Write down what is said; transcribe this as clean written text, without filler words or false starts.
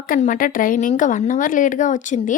అనమాట ట్రైన్. ఇంకా 1 అవర్ లేట్గా వచ్చింది.